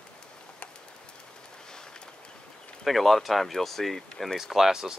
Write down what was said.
I think a lot of times you'll see in these classes